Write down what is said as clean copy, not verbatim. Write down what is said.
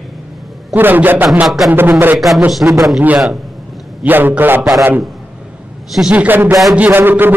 Kurang jatah makan demi mereka Muslim Rohingya yang kelaparan. Sisihkan gaji lalu ke.